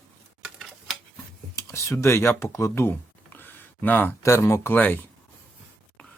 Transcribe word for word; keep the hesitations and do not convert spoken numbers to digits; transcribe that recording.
Сюди я покладу на термоклей.